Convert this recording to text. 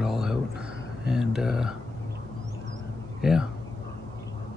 All out, and yeah.